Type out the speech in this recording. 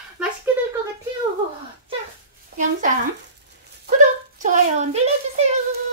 맛있게 될 것 같아요. 자, 영상 구독, 좋아요 눌러주세요.